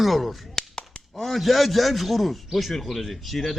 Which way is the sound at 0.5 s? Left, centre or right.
Left.